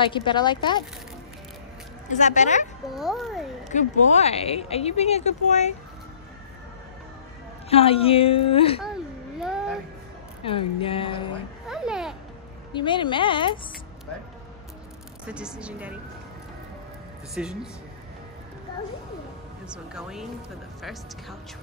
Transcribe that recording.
Like it better like that? Is that better? Boy. Good boy. Are you being a good boy? Are you? Oh no. Oh no. You made a mess. It's the decision, Daddy. Decisions? As we're going for the first couch.